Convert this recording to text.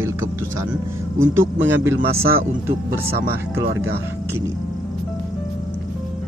Keputusan untuk mengambil masa untuk bersama keluarga kini.